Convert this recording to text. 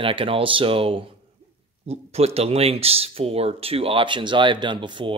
And I can also put the links for two options I have done before.